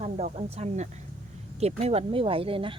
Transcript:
ดอกอัญชันน่ะ เก็บไม่หวั่นไม่ไหวเลยนะ